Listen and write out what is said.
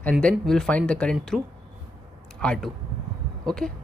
And then we'll find the current through R2. Okay.